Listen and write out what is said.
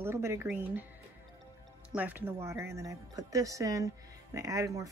A little bit of green left in the water, and then I put this in and I added more.